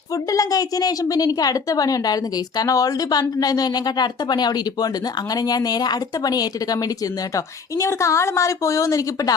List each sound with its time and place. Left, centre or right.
0.1 s a woman's voice: left